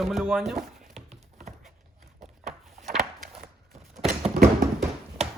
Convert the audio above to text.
Малюванням.